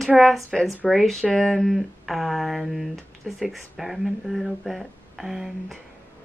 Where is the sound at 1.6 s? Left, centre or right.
Centre.